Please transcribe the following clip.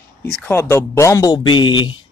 He's called the Bumblebee.